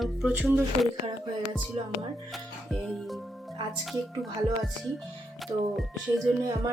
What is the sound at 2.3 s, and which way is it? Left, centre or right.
Music, centre.